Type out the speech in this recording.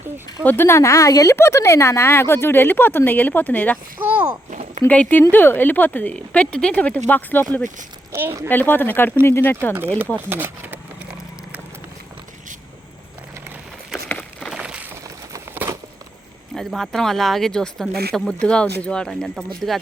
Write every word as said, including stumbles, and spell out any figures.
వద్దు నానా, వెళ్ళిపోతున్నాయి నానా. అగో చూడు, వెళ్ళిపోతున్నాయి, వెళ్ళిపోతున్నాయి రా. ఇంకా ఇది తిందు, వెళ్ళిపోతుంది. పెట్టు, దీంట్లో పెట్టు, బాక్స్ లోపల పెట్టు. వెళ్ళిపోతున్నాయి, కడుపు నిండినట్టు ఉంది, వెళ్ళిపోతున్నాయి. అది మాత్రం అలాగే చూస్తుంది. ఎంత ముద్దుగా ఉంది చూడండి, ఎంత ముద్దుగా.